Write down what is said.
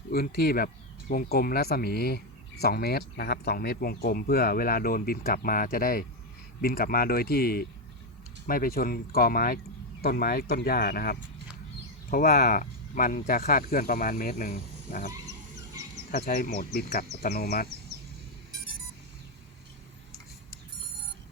พื้นที่แบบวงกลมรัศมี 2 เมตรนะครับ 2 เมตรวงกลมเพื่อเวลาโดรนบินกลับมาจะได้ บินกลับมาโดยที่ ไม่ไปชนกอไม้ต้นไม้ต้นหญ้านะครับ เพราะว่ามันจะคาดเคลื่อนประมาณเมตรหนึ่งนะครับ ถ้าใช้โหมดบินกลับอัตโนมัติ